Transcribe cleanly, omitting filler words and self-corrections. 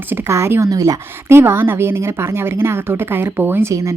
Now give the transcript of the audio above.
കാര്യമൊന്നുമില്ല, നീ വാ നവ്യ എന്നിങ്ങനെ പറഞ്ഞ് അവരിങ്ങനെ അകത്തോട്ട് കയറി പോവുകയും ചെയ്യുന്നുണ്ട്.